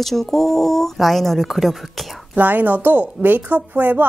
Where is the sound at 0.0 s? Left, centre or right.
Centre.